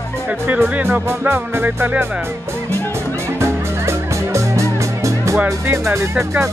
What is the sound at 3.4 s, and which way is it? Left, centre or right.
Music, right.